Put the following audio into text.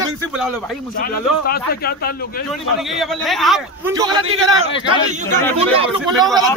मुंसिफ बुला लो भाई, मुंसिफ बुला लो। उस्ताद से क्या ताल्लुक है? क्यों नहीं मानेंगे ये? आप उनको गलत नहीं करा, आप लोग।